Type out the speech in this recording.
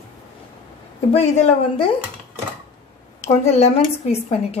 இப்போ இதில் வந்து கொஞ்சம் லெமன் ஸ்குவீஸ் பண்ணிக்கலாம்.